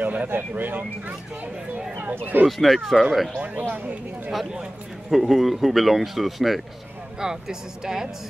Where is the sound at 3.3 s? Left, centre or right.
Right.